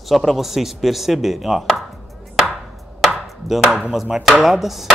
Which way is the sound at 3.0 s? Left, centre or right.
Centre.